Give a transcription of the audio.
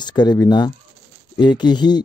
करे बिना एक ही।